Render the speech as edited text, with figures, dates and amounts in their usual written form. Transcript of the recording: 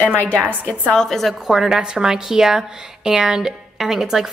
And my desk itself is a corner desk from IKEA, and I think it's like